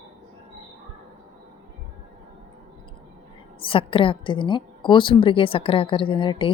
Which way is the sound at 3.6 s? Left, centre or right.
Left.